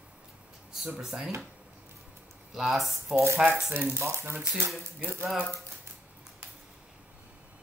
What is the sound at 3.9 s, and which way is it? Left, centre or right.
Speech, right.